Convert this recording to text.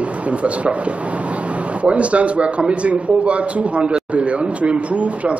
infrastructure. For instance, we are committing over 200 billion to improve transportation.